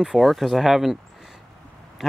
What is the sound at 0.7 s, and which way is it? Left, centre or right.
Speech, centre.